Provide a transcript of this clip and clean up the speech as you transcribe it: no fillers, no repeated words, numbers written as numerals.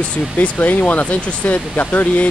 To basically anyone that's interested. Got 38